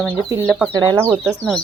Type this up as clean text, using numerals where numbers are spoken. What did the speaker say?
म्हणजे पिल्लं पकडायला होतच नव्हती.